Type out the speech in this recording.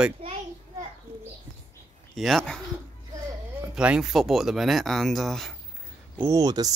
Yeah. We're playing football at the minute, and oh, there's